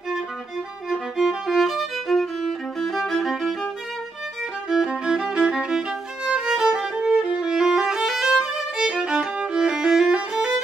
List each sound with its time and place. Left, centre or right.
0.8 s music: centre
1.7 s music: centre
4.8 s music: centre
6.3 s violin: right